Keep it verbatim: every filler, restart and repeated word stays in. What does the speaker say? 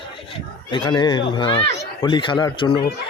এখানে আহ, হোলি খেলার জন্য।